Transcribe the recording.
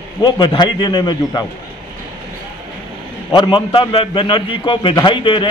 वो बधाई देने में जुटा हुआ और ममता बनर्जी को बधाई दे रहे।